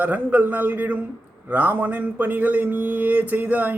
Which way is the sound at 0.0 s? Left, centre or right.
Centre.